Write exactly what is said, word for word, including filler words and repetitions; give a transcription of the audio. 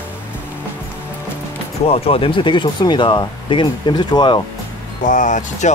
좋아, 좋아. 냄새 되게 좋습니다. 되게 냄새 좋아요. 와, 진짜.